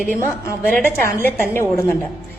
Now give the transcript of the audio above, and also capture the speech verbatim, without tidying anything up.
Film അവരുടെ ചാനലിൽ തന്നെ ഓടുന്നുണ്ട്.